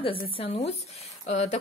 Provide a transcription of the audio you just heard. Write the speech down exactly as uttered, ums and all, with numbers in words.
Зацянуць.